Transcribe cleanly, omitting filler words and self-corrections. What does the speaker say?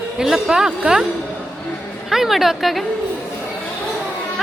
ಎಲ್ಲಪ್ಪ ಅಕ್ಕ? ಹಾಯ್ ಮಾಡು ಅಕ್ಕಗೆ.